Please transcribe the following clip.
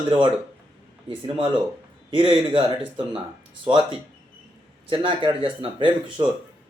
పందిరివాడు ఈ సినిమాలో హీరోయిన్గా నటిస్తున్న స్వాతి, చిన్న క్యారెక్టర్ చేస్తున్న ప్రేమ్ కిషోర్.